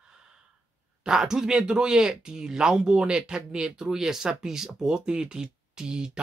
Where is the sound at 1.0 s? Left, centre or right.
Centre.